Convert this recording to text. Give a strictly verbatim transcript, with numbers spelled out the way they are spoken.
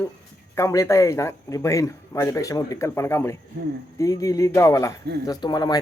कांबळे ताई आहे ना, म्हणजे बहीण माझ्यापेक्षा मोठी कल्पना कांबळे, ती गेली गावाला. जसं तुम्हाला माहिती.